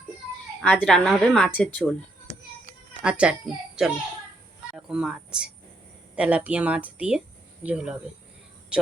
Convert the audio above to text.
আজ রান্না হবে মাছের ঝোল আর চাটনি। চলো দেখো মাছ, তেলাপিয়া মাছ দিয়ে ঝোল হবে।